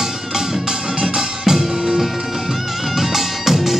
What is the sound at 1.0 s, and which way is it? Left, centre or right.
Music, centre.